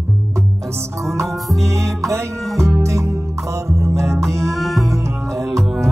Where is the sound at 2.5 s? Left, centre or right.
Centre.